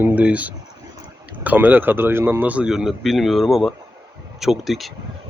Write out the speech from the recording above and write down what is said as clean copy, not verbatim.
Önündeyiz. Kamera kadrajından nasıl görünüyor bilmiyorum ama çok dik.